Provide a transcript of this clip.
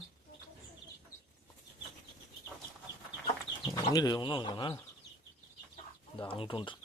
எங்கிட்டு ஒன்றும் இருக்கானா? இந்த அங்கிட்டு ஒன்று இருக்கு.